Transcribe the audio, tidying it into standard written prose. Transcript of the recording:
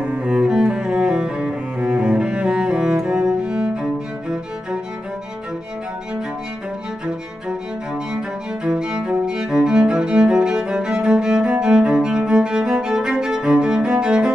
(no speech)